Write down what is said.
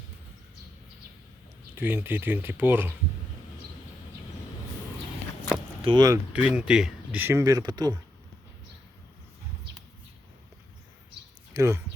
2024. 12/20 December pa to. Yun.